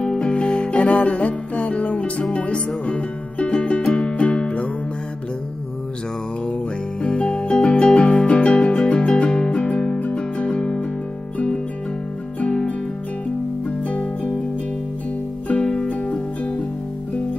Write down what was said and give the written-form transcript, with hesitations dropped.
And I'd let that lonesome whistle blow my blues away.